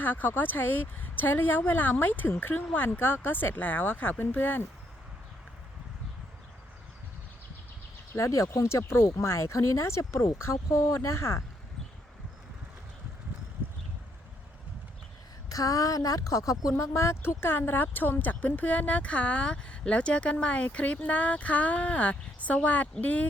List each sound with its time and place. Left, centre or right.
0.0 s speech: left
8.1 s speech: left
15.4 s speech: left